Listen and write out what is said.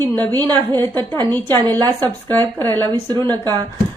नवीन आहे तर त्यांनी चॅनेलला सबस्क्राईब करायला विसरू नका.